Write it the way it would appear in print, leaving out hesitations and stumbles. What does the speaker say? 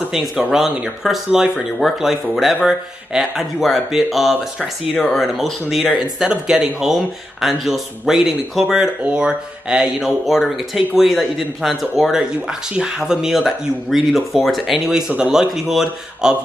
Things go wrong in your personal life or in your work life or whatever, and you are a bit of a stress eater or an emotional eater, instead of getting home and just raiding the cupboard or you know, ordering a takeaway that you didn't plan to order, you actually have a meal that you really look forward to anyway. So the likelihood of